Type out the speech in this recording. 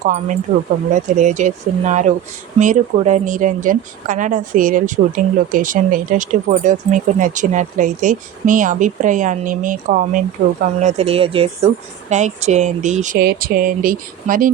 Comment రూపంలో తెలియజేస్తున్నారు. మీరు కూడా Niranjan Kannada serial shooting location latest photos మీకు నచ్చినట్లయితే మీ అభిప్రాయాన్ని మీ కామెంట్ రూపంలో తెలియజేస్తూ లైక్ చేయండి, షేర్ చేయండి. మరి.